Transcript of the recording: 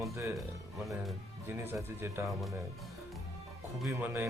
মধ্যে মানে জিনিস আছে যেটা মানে খুবই মানে।